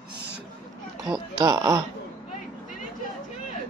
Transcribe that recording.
Look at that.